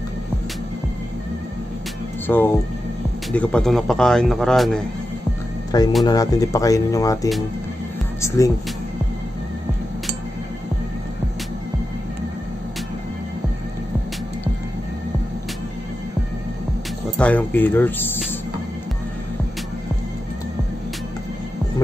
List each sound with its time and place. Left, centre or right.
2.2 s speech: centre
5.7 s speech: centre
17.2 s speech: centre